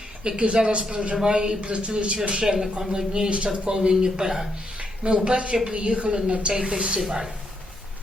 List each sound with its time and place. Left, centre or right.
0.3 s a man's voice: right
1.1 s a man's voice: centre
2.4 s speech: centre
3.1 s a man's voice: right
3.8 s a man's voice: centre